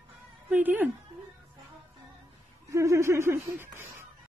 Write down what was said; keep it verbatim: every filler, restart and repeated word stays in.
What are you doing?